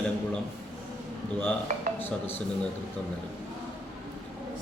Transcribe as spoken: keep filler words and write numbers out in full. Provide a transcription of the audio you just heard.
ആലങ്കുളം ദുആ സദസ്സിന് നേതൃത്വം നൽകും.